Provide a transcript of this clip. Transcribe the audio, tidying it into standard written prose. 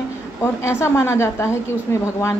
और ऐसा माना जाता है कि उसमें भगवान।